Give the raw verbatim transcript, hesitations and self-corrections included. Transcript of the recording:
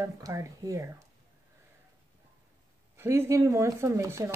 Card here. Please give me more information.